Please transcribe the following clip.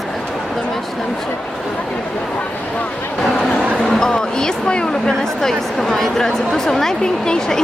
Domyślam się. O, i jest moje ulubione stoisko, moi drodzy. Tu są najpiękniejsze.